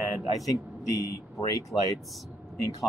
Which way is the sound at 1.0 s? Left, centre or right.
Left.